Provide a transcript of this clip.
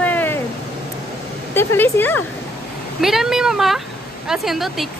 De felicidad. Miren mi mamá haciendo tic.